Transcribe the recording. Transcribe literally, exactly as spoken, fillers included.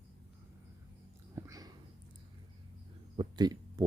กุฏิ